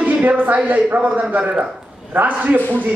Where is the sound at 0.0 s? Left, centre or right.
Right.